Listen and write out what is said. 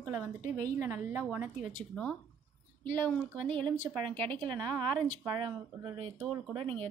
வந்துட்டு வெயிலில் நல்லா உணர்த்தி வச்சுக்கணும். இல்லை உங்களுக்கு வந்து எலுமிச்சை பழம் கிடைக்கலனா ஆரஞ்சு பழம் தோல் கூட நீங்கள்.